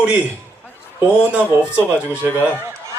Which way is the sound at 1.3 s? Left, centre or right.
Right.